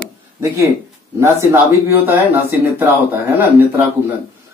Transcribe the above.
देखिए न से नाभिक भी होता है, न से नेत्रा होता है ना, नेत्रा कुंदन।